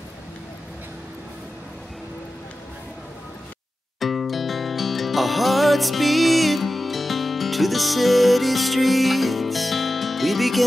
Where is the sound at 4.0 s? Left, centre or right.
Centre.